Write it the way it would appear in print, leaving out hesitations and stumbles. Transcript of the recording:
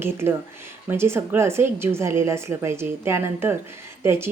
घेतलं, म्हणजे सगळं असं एकजीव झालेलं असलं पाहिजे. त्यानंतर त्याची.